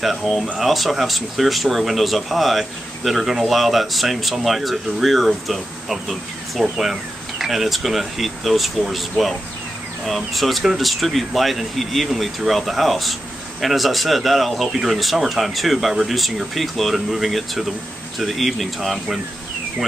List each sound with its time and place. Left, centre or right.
0.0 s speech: centre